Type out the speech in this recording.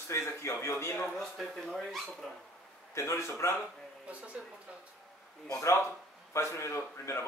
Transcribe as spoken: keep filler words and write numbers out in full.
Três aqui, ó. Violino. Tenor e soprano. Tenor e soprano? É, Posso fazer o contralto? Contralto? Faz primeiro, primeira.